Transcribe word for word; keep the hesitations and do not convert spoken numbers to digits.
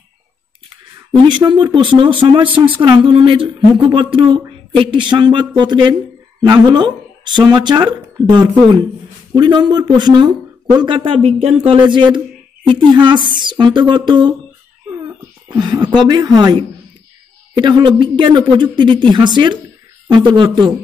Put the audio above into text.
উনিশ নম্বর প্রশ্ন, সমাজ সংস্কার আন্দোলনের মুখপত্র একটি সংবাদপত্রের নাম হলো সমাচার দর্পণ। কুড়ি নম্বর প্রশ্ন, কলকাতা বিজ্ঞান কলেজের ইতিহাস অন্তর্গত কবে হয়? এটা হলো বিজ্ঞান ও প্রযুক্তির ইতিহাসের অন্তর্গত।